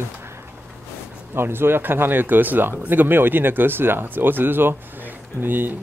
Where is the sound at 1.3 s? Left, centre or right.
Right.